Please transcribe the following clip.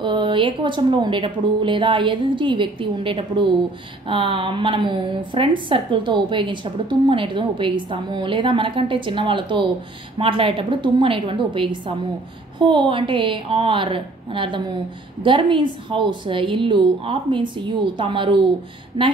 ఏకవచనంలో ఉండేటప్పుడు లేదా ఎదుటి వ్యక్తి ఉండేటప్పుడు మనము ఫ్రెండ్స్ సర్కిల్తో ఉపయోగించినప్పుడు తుమ్ అనేటిది ఉపయోగిస్తాము. లేదా మనకంటే చిన్న వాళ్ళతో మాట్లాడేటప్పుడు తుమ్ అనేటువంటి ఉపయోగిస్తాము. హో అంటే ఆర్ అని అర్థము. గర్ మీన్స్ హౌస్, ఇల్లు. ఆప్ మీన్స్ you, తమరు.